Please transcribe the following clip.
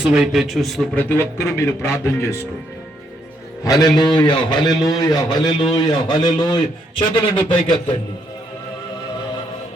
వైపే చూస్తూ ప్రతి ఒక్కరూ మీరు ప్రార్థన చేసుకోండి. హల్లెలూయా, హల్లెలూయా, హల్లెలూయా, హల్లెలూయా. చేతులను పైకెత్తండి.